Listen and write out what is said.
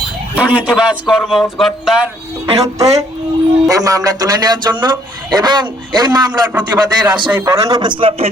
দুর্নীতিবাজ কর্মকর্তার বিরুদ্ধে এই মামলা তুলে নেওয়ার জন্য এবং এই মামলার প্রতিবাদে রাজশাহী বরেন্দ্র প্রেস ক্লাব।